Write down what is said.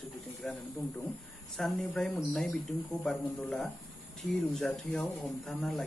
दैदेनग्रा होननानै बुंदों। साननिफ्राय मोननाय बिदुंखौ बारमण्डला थि रुजाथायाव हमथाना।